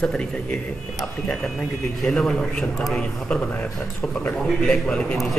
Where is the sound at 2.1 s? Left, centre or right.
Centre.